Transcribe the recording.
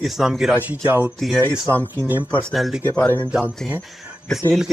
इस्लाम की राशि क्या होती है, इस्लाम की नेम पर्सनैलिटी के बारे में जानते हैं। डिटेल।